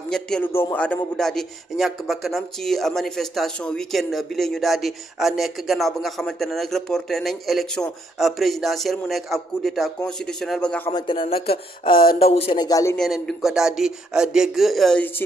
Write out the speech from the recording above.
Ñetteelu doomu aadama bu daal di ñàkk bakkanam ci manifestation week-end bi la ñu daal di nekk, gannaaw ba nga xamante ne nag reporté nañ élection présidentielle, mu nekk ab coup d'état constitutionnel ba nga xamante ne nag ndawu Sénégal yi nee nañ duñ ko daal di dégg ci.